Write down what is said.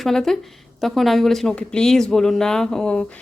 মেলাতে। তখন আমি বলেছিলাম ওকে প্লিজ বলুন না, ও।